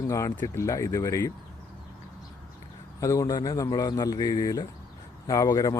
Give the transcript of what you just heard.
കാണിച്ചിട്ടില്ല ഇതുവരെയും. അതുകൊണ്ട് തന്നെ നമ്മൾ നല്ല രീതിയിൽ ലാഭകരമായ.